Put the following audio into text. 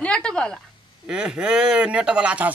Net वाला। ए हे net वाला छ।